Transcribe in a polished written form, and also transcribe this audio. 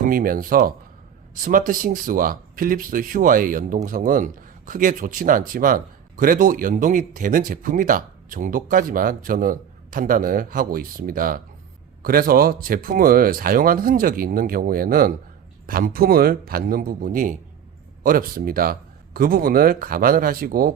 제품이면서 스마트싱스와 필립스 휴와의 연동성은 크게 좋지는 않지만 그래도 연동이 되는 제품이다 정도까지만 저는 판단을 하고 있습니다. 그래서 제품을 사용한 흔적이 있는 경우에는 반품을 받는 부분이 어렵습니다. 그 부분을 감안을 하시고.